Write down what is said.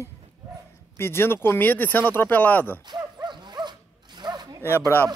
Pedindo comida e sendo atropelado. É brabo.